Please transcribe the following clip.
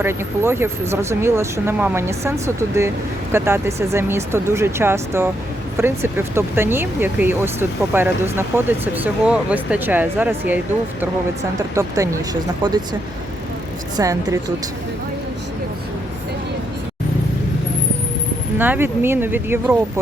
Попередніх влогів зрозуміла, що нема мені сенсу туди кататися за місто дуже часто. В принципі, в Топтані, який ось тут попереду знаходиться, всього вистачає. Зараз я йду в торговий центр Топтані, що знаходиться в центрі тут. На відміну від Європи,